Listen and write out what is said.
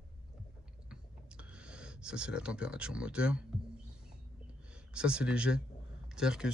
Ça, c'est la température moteur. Ça, c'est les jets. C'est-à-dire que